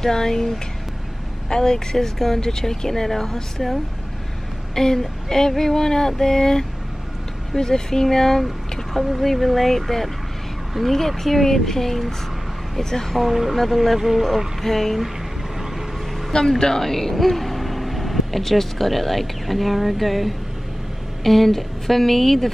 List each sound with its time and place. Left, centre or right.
0.0 s speech: centre
1.5 s speech: left
4.7 s speech: centre
8.5 s speech: centre
14.6 s speech: centre
16.3 s speech: centre